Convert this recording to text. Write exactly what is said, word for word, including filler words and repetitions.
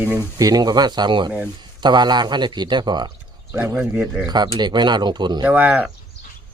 หนึ่ง ปีหนึ่งประมาณสามงวด แม่น แต่ว่าลางพันได้ผิดได้พอ ลางพันผิดเออ ครับเลขไม่น่าลงทุน แต่ว่า